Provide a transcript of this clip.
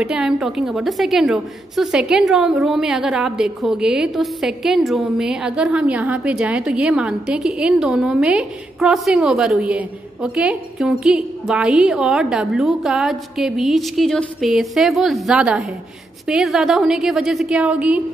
बेटे, I am talking about the second row. So second row में अगर आप देखोगे तो सेकेंड रो में अगर हम यहाँ पे जाएं तो ये मानते हैं कि इन दोनों में क्रॉसिंग ओवर हुई है, ओके, क्योंकि Y और W का के बीच की जो स्पेस है वो ज़्यादा है। स्पेस ज़्यादा होने की वजह से क्या होगी?